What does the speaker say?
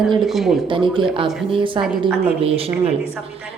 തിരഞ്ഞെടുക്കുമ്പോൾ തനിക്ക് അഭിനയ സാധ്യതയുള്ള വേഷങ്ങൾ.